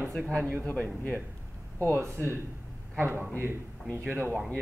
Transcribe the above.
是看 YouTube 影片，或是看网页，你觉得网页？